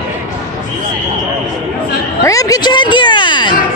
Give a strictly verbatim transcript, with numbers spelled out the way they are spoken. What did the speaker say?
Hurry up, get your headgear on.